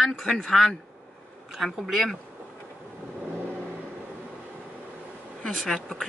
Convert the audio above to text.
Können fahren. Kein Problem. Ich werde bekloppt.